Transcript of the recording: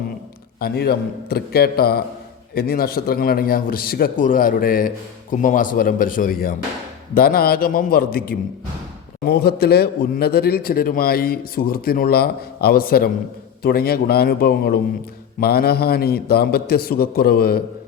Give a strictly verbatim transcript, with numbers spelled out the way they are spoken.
അനിഴം, തൃക്കേട്ട എന്നീ നക്ഷത്രങ്ങളടങ്ങിയ വൃശ്ചികക്കൂറുകാരുടെ കുംഭമാസഫലം പരിശോധിക്കാം. ധനാഗമം വർദ്ധിക്കും. സമൂഹത്തിലെ ഉന്നതരിൽ ചിലരുമായി സുഹൃത്തിനുള്ള അവസരം തുടങ്ങിയ ഗുണാനുഭവങ്ങളും മാനഹാനി, ദാമ്പത്യ സുഖക്കുറവ്.